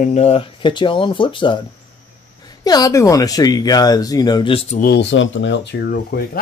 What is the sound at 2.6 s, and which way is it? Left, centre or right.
Speech, centre.